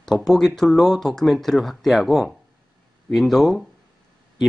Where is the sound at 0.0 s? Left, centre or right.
Centre.